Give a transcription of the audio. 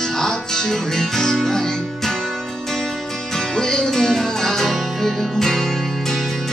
Hard to explain the way that I feel.